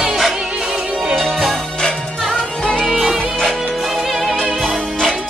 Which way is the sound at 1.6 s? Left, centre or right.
Centre.